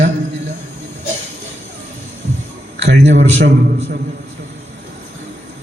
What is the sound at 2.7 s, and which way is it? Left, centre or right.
Speech, right.